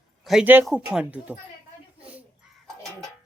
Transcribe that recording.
ખાઈ જાય ખૂબ ફોન તું તો.